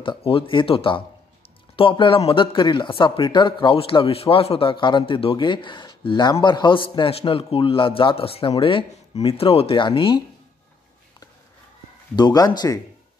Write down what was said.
येत होता. तो आपल्याला मदत करील असा पीटर क्राउचला विश्वास होता, कारण ते दोघे लॅम्बरहर्स्ट नॅशनल स्कूलला जात असल्यामुळे मित्र होते आणि दोघांचे.